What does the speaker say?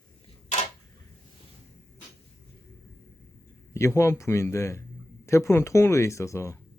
이게 호환품인데 테프론 통으로 돼 있어서.